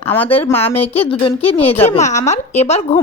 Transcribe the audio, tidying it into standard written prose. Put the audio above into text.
আমাদের মা মেয়েকে দুজনকে নিয়ে যাবে। মা আমার এবার ঘুম।